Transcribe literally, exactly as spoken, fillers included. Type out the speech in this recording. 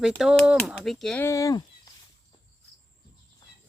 ไปต้ม เอาไปแกง